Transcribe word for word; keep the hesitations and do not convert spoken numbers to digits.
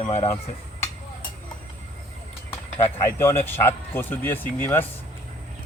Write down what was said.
মায়ের আনছে। হ্যাঁ, খাইতে অনেক স্বাদ কচু দিয়ে চিংড়ি মাছ।